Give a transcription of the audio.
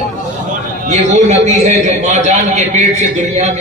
ये वो नबी है जो माँ जान के पेट से दुनिया में।